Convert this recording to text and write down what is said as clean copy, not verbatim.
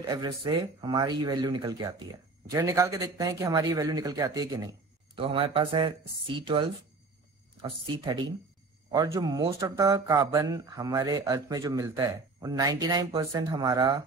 Average से हमारी value निकल के आती है। जरा निकाल के देखते हैं कि हमारी वैल्यू निकल के आती है कि नहीं। तो हमारे पास है C12 और C13, और जो most of the carbon हमारे अर्थ में जो मिलता है वो 99% हमारा।